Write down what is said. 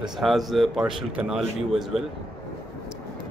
This has a partial canal view as well.